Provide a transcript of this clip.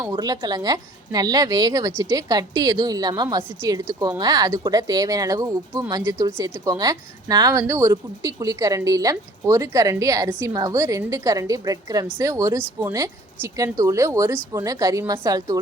உருளைக்கிழங்க நல்லா வேக வச்சுட்டு கட்டி எதுவும் இல்லாமல் மசிச்சு எடுத்துக்கோங்க. அது கூட தேவையான அளவு உப்பு, மஞ்சத்தூள் சேர்த்துக்கோங்க. நான் வந்து ஒரு குட்டி குழிக்கரண்டியில் ஒரு கரண்டி அரிசி மாவு, 2 கரண்டி bread crumbs, 1 spoon chicken தூள், 1 ஸ்பூனு கறி மசால் தூள்.